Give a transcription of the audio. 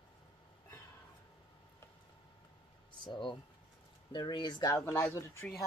So the raised galvanized with the tree.